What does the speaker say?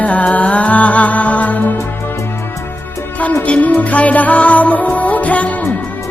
าน ท่านกินไข่ดาวหมูแท่ง